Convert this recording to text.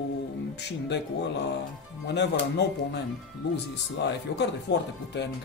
și în deck-ul ăla, whenever an opponent loses life. E o carte foarte puternică.